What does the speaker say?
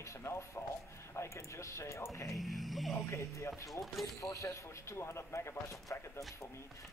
XML file, I can just say, okay, TR2, please process those 200 megabytes of packet dumps for me.